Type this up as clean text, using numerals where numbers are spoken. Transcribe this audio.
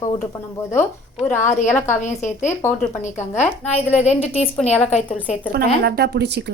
Powder பண்ணும்போதோ ஒரு 6 ஏலக்காவையும் சேர்த்து powder பண்ணிக்கோங்க. நான் இதில் 2 டீஸ்பூன் ஏலக்காய் தூள் சேர்த்துருக்கேன். நம்ம லட்டாக பிடிச்சிக்கலாம்.